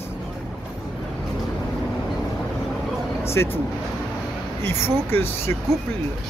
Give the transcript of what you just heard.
C'est tout. Il faut que ce couple